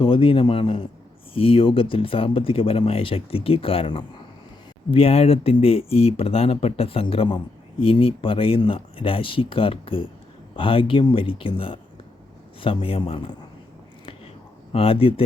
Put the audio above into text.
സ്വാധീനമാണ് ഈ യോഗത്തിൽ സാമ്പത്തികപരമായ ശക്തിക്ക് കാരണം. വ്യാഴത്തിന്റെ ഈ പ്രധാനപ്പെട്ട സംക്രമം ഇനി പറയുന്ന രാശിക്കാർക്ക് ഭാഗ്യം വരിക്കുന്ന സമയമാണ്. ആദ്യത്തെ